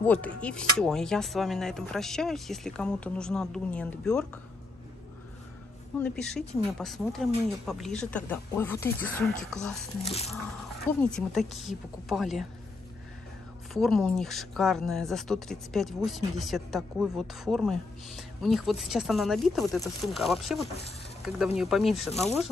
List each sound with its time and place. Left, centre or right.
0.0 s a woman's voice: centre
5.9 s a woman's voice: centre
10.0 s speech: centre
10.8 s a woman's voice: centre
13.7 s a woman's voice: centre